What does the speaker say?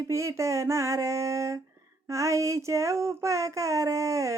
फिटणार आईचे उपकार.